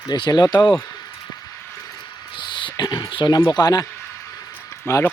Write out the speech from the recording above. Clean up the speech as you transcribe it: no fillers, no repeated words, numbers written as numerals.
Di si Loto. So nambukana. Mga.